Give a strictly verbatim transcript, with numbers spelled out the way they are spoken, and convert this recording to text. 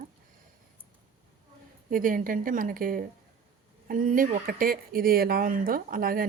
ఇది ఏంటంటే మనకి అన్నీ ఒకటే, ఇది ఎలా ఉందో అలాగే.